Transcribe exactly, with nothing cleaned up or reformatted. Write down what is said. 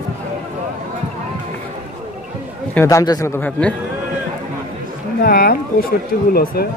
এখানে দাম চাইছেন তো ভাই আপনি? দাম পঁয়ষট্টি বলেছে।